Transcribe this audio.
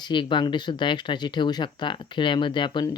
अशी एक बांगडीसुद्धा एक्स्ट्राची ठेवू शकता. खिळ्यामध्ये आपण.